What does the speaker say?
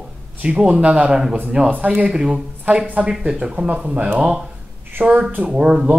지구온난화라는 것은요, 사이에 그리고 삽입됐죠. 컴마 컴마요. Short or long.